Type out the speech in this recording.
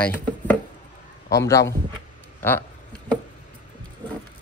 Omron đó.